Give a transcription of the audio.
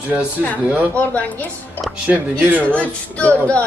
Ücretsiz diyor. Oradan gir. Şimdi giriyoruz. 3, 4.